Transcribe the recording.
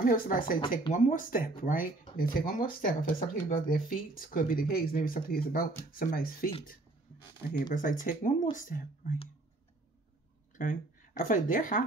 I'm hearing somebody say, take one more step, right? Yeah, take one more step. I feel something about their feet could be the case. Maybe something is about somebody's feet. Okay, but it's like, take one more step, right? Okay. I feel like they're hot.